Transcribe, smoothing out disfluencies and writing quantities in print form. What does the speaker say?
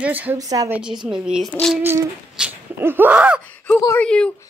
Hope Savage's movies. Who are you?